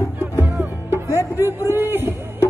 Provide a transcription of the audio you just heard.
Faites du bruit.